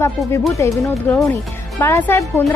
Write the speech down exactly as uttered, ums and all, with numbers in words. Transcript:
Bapu Vibhute, Vinod गळवणी, Balasaheb होनरा.